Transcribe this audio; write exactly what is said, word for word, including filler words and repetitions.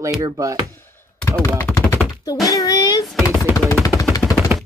Later, but oh well. The winner is... Basically.